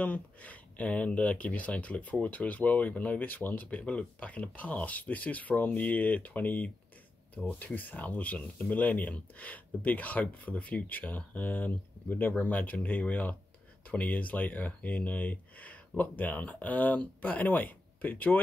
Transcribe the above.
And give you something to look forward to as well, even though this one's a bit of a look back in the past. This is from the year 2000, the millennium, the big hope for the future. We'd never imagined here we are 20 years later in a lockdown. But anyway, bit of joy.